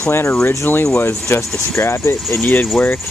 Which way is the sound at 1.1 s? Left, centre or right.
Left.